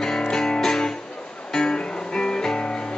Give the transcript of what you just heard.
(no speech)